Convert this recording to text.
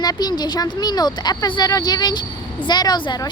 50 minut EP09 00.